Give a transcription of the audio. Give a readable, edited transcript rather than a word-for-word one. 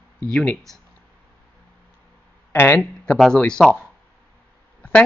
unit. And the puzzle is solved.